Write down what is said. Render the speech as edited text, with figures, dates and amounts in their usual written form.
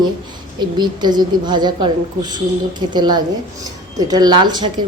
এই বিটটা যদি ভাজা করেন খুব সুন্দর খেতে লাগে। তো এটা লাল শাকের।